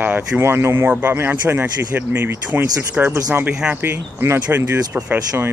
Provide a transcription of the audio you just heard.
If you want to know more about me, I'm trying to actually hit maybe 20 subscribers and I'll be happy. I'm not trying to do this professionally.